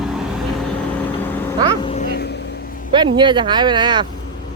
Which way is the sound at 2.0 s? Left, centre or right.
Left.